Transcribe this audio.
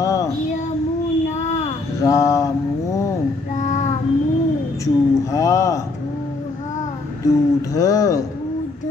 यमुना। रामू। रामू। चूहा। चूहा। दूध। दूध।